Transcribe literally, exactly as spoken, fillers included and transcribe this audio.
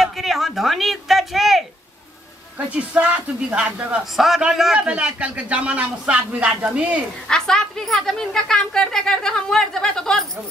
एकरे। हाँ धनिक तऽ छै। कहै छी सात बीघा जगह। सात बीघा भेलै आजकल के जमाना में सात बीघा जमीन। आ सात बीघा जमीन के काम करते करते हम मर जेबै तऽ तोहर।